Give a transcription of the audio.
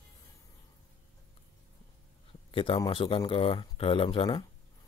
Kita masukkan ke dalam sana.